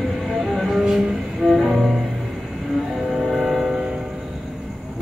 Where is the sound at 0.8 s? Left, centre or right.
Centre.